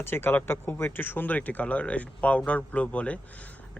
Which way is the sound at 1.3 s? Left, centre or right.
Left.